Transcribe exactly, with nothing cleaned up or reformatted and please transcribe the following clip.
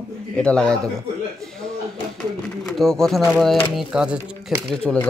এটা লাগাই দেবো। তো কথা না বাড়াই আমি কাজের ক্ষেত্রে চলে যাই।